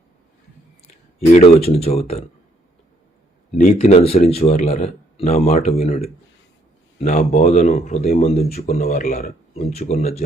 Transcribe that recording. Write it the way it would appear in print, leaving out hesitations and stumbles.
7వ వచనం చదువుతాను. నీతిని అనుసరించి వారలారా, నా మాట వినుడి. నా బోధను హృదయమందుంచుకున్న వారలారా, ఉంచుకున్న.